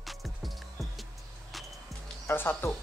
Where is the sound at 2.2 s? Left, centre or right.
Left.